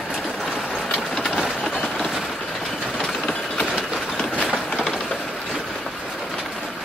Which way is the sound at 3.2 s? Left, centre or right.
Centre.